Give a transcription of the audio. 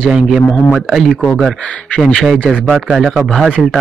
जाएंगे। मोहम्मद अली को अगर शहंशाह जज्बात का लक़ब हासिल था।